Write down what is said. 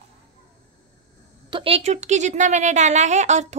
तो एक चुटकी जितना मैंने डाला है और